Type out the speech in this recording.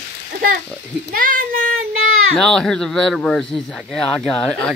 No, no, no. Now here's the Vetterbirds. He's like, yeah, I got it. I